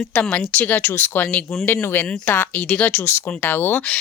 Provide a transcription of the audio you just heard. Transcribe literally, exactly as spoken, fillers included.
మంచిగా చూసుకోవాలి, నీ గుండె నువ్వెంత ఇదిగా చూసుకుంటావో.